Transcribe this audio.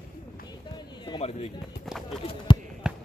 そこまで出てきて。